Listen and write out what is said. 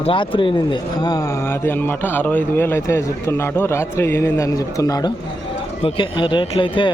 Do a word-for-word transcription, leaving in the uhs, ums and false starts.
రాత్రి ఈనింది. ఆ, అది అనమాట. అరవై ఐదు వేలు అయితే చెప్తున్నాడు. రాత్రి ఈనింది అని చెప్తున్నాడు. ఓకే, రేట్లు అయితే.